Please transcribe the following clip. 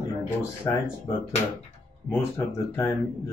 In both sides, but most of the time.